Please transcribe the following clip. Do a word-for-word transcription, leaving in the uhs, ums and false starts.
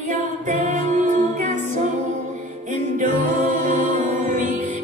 Jag tänker så ändå.